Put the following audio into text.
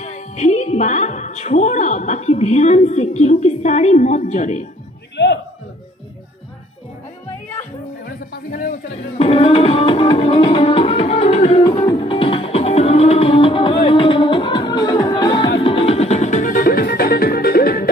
ठीक बा, छोड़, बाकी ध्यान से केहू के साड़ी मत जरे।